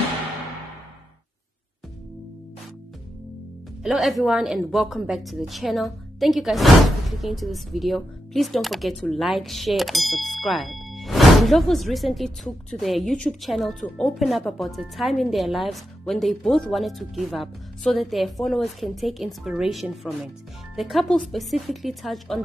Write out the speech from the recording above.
Hello everyone and welcome back to the channel. Thank you guys so much for clicking into this video. Please don't forget to like, share and subscribe. The Ndlovus recently took to their YouTube channel to open up about a time in their lives when they both wanted to give up so that their followers can take inspiration from it. The couple specifically touched on